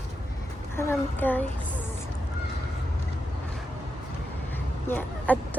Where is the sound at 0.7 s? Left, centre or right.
Centre.